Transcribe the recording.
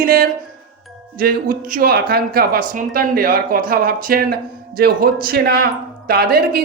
যে উচ্চ আকাঙ্ক্ষা বা সন্তান দেওয়ার কথা ভাবছেন যে হচ্ছে না, তাদের।